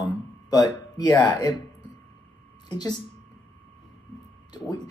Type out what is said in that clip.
But yeah, it just,